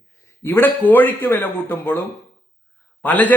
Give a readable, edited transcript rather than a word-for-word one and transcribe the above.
ഇവിടെ കോഴിക്ക് വില കൂട്ടുമ്പോഴും പലചരക്ക്.